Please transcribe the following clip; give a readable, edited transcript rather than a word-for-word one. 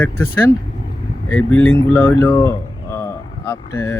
দেখতেছেন এই বিল্ডিংগুলো হইলো আপনি।